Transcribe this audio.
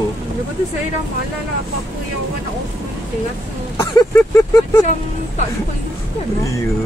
Lepas tu saya dah malas lah apa-apa yang orang nak offer. Saya rasa macam tak diperlukan lah. Ya.